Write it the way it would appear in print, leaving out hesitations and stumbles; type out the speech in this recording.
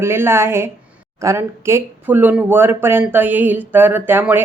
आहे, कारण केक फुलून वरपर्यंत येईल, तर त्यामुळे.